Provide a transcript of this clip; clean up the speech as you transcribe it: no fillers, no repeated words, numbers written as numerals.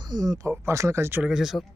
Personal কাজে চলে গেছে সব।